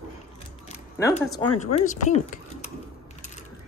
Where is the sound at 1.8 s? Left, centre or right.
Left.